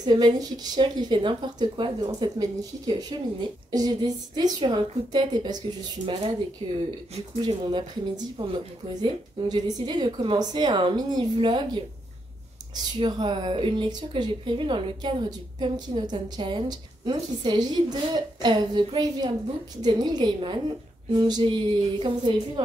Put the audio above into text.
Ce magnifique chien qui fait n'importe quoi devant cette magnifique cheminée. J'ai décidé sur un coup de tête et parce que je suis malade et que du coup j'ai mon après-midi pour me reposer. Donc j'ai décidé de commencer un mini vlog sur une lecture que j'ai prévue dans le cadre du Pumpkin Autumn Challenge. Donc il s'agit de The Graveyard Book de Neil Gaiman. Donc j'ai, comme vous avez vu dans